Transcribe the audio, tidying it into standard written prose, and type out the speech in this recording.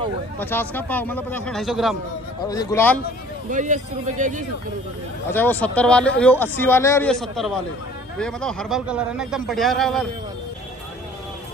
50 का पाव, मतलब 50 का 250 ग्राम। और ये गुलाल भाई 80 रुपये के जी, 70 रुपये। अच्छा, वो 70 वाले, ये 80 वाले और ये 70 वाले। ये मतलब हर्बल कलर है ना, एकदम बढ़िया कलर।